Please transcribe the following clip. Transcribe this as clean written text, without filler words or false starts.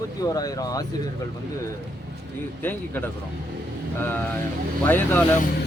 21,000 ஆசிரியர்கள் வந்து தேங்கி கிடக்கிறோம். வயதால்.